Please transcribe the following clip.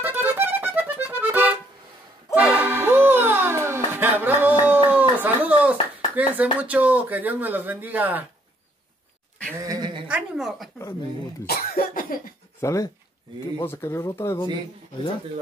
¡Bravo! ¡Saludos! Cuídense mucho, que Dios me los bendiga. ¡Ánimo! Ánimo. ¿Sale? Sí. ¿Qué vas a querer otra de dónde? Sí. ¿Allá?